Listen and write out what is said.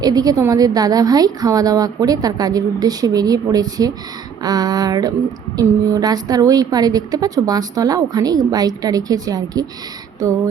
এদিকে তোমাদের দাদা ভাই খাওয়া দাওয়া করে তার কাজের উদ্দেশ্যে বেরিয়ে পড়েছে। আর রাস্তার ওই পারে দেখতে পাচ্ছ বাঁশতলা, ওখানেই বাইকটা রেখেছে আর কি। তো।